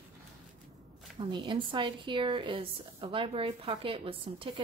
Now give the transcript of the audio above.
On the inside here is a library pocket with some tickets.